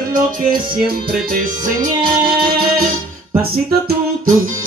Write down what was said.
Lo que siempre te enseñé. Pasito tum tum.